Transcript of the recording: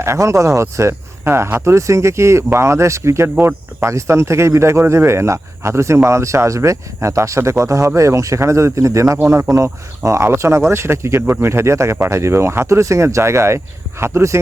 এখন কথা হচ্ছে, হ্যাঁ, হাতুরি সিংকে কি বাংলাদেশ ক্রিকেট বোর্ড পাকিস্তান থেকেই বিদায় করে দেবে? না, হাতুরি সিং বাংলাদেশে আসবে, হ্যাঁ, তার সাথে কথা হবে এবং সেখানে যদি তিনি দেনা পাওনার কোনো আলোচনা করে সেটা ক্রিকেট বোর্ড মিঠাই দিয়ে তাকে পাঠিয়ে দেবে। এবং হাতুরি সিংয়ের জায়গায় হাতুরি সিং।